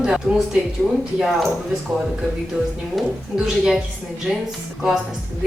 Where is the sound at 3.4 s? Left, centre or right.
Centre.